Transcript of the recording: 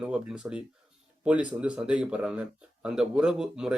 அப்படின்னு சொல்லி போலீஸ் வந்து சந்தேகப்படுறாங்க. அந்த உறவு முறை.